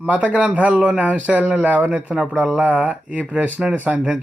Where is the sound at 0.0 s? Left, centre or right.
Right.